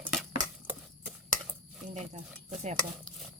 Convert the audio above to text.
เป็นไงจ้ะ จะแซ่บบ่